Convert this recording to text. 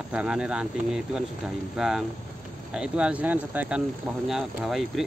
Cabangane rantingnya itu kan sudah imbang. Kayak itu hasilnya kan setekan pohonnya bawah ibrik.